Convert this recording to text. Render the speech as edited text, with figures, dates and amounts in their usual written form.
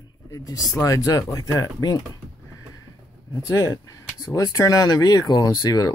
It just slides up like that. Bink. That's it. So let's turn on the vehicle and see what it